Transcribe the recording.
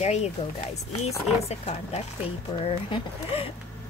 There you go, guys. This is a contact paper.